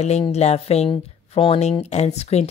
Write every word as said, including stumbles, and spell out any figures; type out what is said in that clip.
Laughing, frowning and squinting.